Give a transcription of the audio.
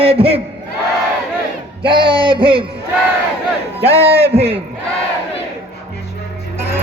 Bhim, Jai Bhim, Jai Bhim.